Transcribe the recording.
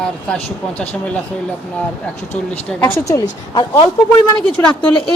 আর 450 ml আছে হইলো আপনার 140 টাকা। 140। আর অল্প পরিমাণে কিছু রাখতে হলে।